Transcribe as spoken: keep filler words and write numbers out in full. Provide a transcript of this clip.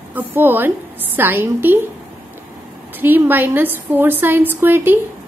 upon sine t, three minus four sine square t.